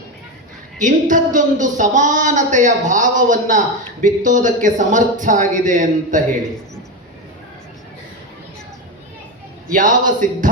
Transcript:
ಇಂಥದ್ದೊಂದು ಸಮಾನತೆಯ ಭಾವವನ್ನ ಬಿತ್ತೋದಕ್ಕೆ ಸಮರ್ಥ ಆಗಿದೆ ಅಂತ ಹೇಳಿ. ಯಾವ ಸಿದ್ಧ.